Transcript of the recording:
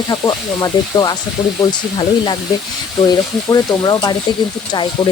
থাকো। আমাদের তো আশা করি বলছি ভালোই লাগবে। তো এরকম করে তোমরাও বাড়িতে কিন্তু ট্রাই করে।